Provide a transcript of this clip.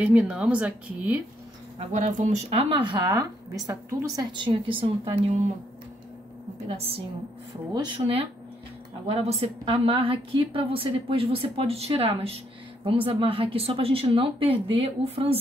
Terminamos aqui. Agora vamos amarrar, ver se tá tudo certinho aqui, se não tá nenhum pedacinho frouxo, né? Agora você amarra aqui pra você depois você pode tirar, mas vamos amarrar aqui só pra gente não perder o franzino.